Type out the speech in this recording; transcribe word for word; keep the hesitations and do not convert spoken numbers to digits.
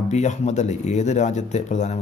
അബി അഹമ്മദ് അലി ഏത് രാജ്യത്തെ പ്രധാനമന്ത്രി?